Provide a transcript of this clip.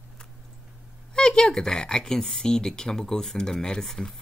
Like, look at that. I can see the chemicals in the medicine.